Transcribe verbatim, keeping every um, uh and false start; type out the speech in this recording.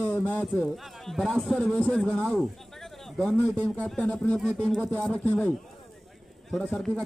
Match बरासर versus गणाऊ, दोनों ही team captain अपनी अपनी टीम को तैयार रखें भाई। थोड़ा सर्दी का।